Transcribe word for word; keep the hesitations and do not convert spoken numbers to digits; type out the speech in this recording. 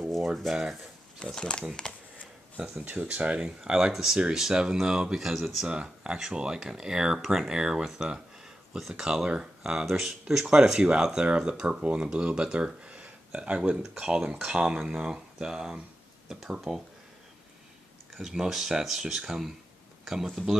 Award back. So that's nothing, nothing too exciting. I like the Series seven though because it's a actual like an air print air with the with the color. Uh, there's there's quite a few out there of the purple and the blue, but they're I wouldn't call them common though. The um, the purple, because most sets just come come with the blue.